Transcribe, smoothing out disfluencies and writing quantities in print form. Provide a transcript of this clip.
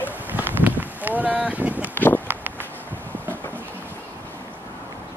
Ahora.